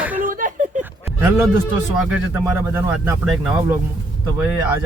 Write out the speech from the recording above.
Hello દોસ્તો, સ્વાગત છે તમારા બધાનું આજના આપણા એક નવા બ્લોગમાં. તો ભાઈ, આજ